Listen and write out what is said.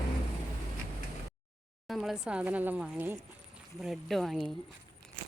നമ്മൾ സാധനമെല്ലാം വാങ്ങി, ബ്രെഡ് വാങ്ങി.